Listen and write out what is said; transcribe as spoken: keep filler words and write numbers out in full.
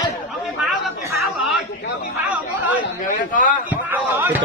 Nó pháo, nó pháo rồi. Nó pháo rồi. Tiếp